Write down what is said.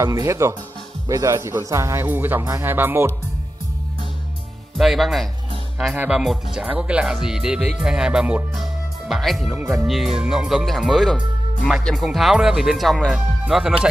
Tầng thì hết rồi. Bây giờ chỉ còn xa 2U cái dòng 2231. Đây bác này, 2231 thì chả có cái lạ gì, DBX 2231 bãi thì nó cũng gần như nó cũng giống cái hàng mới thôi. Mạch em không tháo nữa vì bên trong này nó chạy.